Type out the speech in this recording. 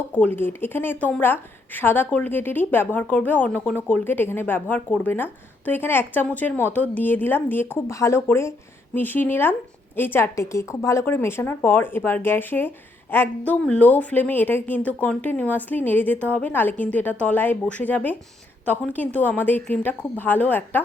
Colgate. এখানে তোমরা সাদা কোলগেটেরই ব্যবহার করবে, অন্য কোনো কোলগেট এখানে ব্যবহার করবে না। তো এখানে 1 চামচের মতো দিয়ে দিলাম, দিয়ে খুব ভালো করে মিশিয়ে নিলাম এই চারটেকে। খুব ভালো করে মেশানোর পর এবার গ্যাসে একদম লো ফ্লেমে এটাকে কিন্তু কন্টিনিউয়াসলি নেড়ে যেতে হবে, নাহলে কিন্তু এটা তলায় বসে যাবে। তখন কিন্তু আমাদের এই ক্রিমটা খুব ভালো একটা।